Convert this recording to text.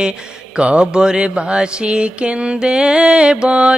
কবর বাসি কেন্দে।